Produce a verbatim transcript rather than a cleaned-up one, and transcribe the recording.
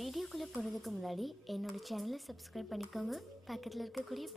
வீடியோக்குள்ளே போகிறதுக்கு முன்னாடி என்னோட சேனலை சப்ஸ்கிரைப் பண்ணிக்கோங்க. பக்கத்தில் இருக்கக்கூடிய